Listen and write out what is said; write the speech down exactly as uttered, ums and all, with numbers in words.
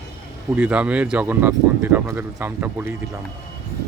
পুরী ধামের জগন্নাথ মন্দির, আপনাদের দামটা বলেই দিলাম।